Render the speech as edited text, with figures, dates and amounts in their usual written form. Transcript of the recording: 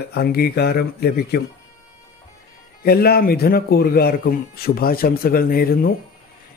അംഗീകാരം ലഭിക്കും. എല്ലാ മിഥുനക്കൂറുകാർക്കും ശുഭാശംസകൾ നേരുന്നു.